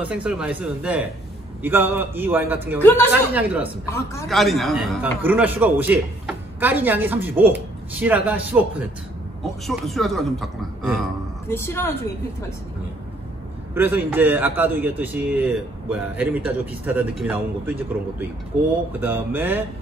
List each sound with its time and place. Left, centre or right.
0.0 s a man's voice: centre
2.8 s a woman's voice: centre
3.1 s speech: centre
3.9 s speech: centre
13.7 s speech: centre
18.9 s a man's voice: centre